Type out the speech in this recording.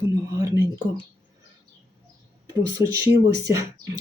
Воно гарненько просочилося.